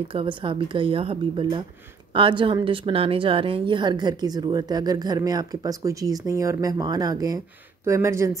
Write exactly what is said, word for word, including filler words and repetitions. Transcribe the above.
वसाबिका या हबीब अल्लाह। आज जो हम डिश बनाने जा रहे हैं ये हर घर की ज़रूरत है। अगर घर में आपके पास कोई चीज़ नहीं है और मेहमान आ गए हैं तो इमरजेंसी।